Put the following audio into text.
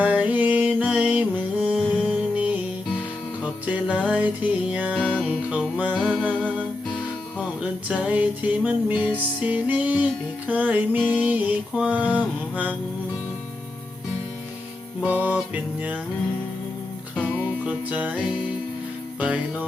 ในมื้อนี้ ขอบใจหลายที่ย่างเข้ามา ฮ้องเอิ้นใจที่มันมิดซีรี เคยมีความฮัก บ่เป็นหยัง เขาเข้าใจ ไปโล